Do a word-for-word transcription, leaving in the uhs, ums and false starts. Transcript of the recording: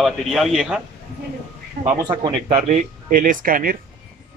Batería vieja. Vamos a conectarle el escáner.